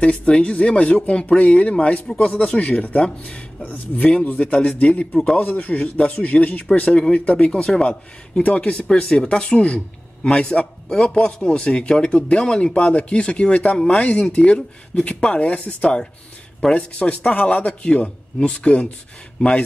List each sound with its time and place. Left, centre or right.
0.0 s speech: left
3.6 s a man's voice: left